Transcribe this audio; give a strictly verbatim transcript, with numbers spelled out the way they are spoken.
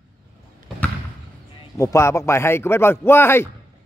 Một pha bắt bài hay của Bad Boy, quá hay.